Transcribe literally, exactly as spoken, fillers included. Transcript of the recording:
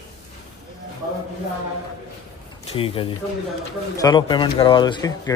ठीक है जी, चलो पेमेंट करवा दो इसकी।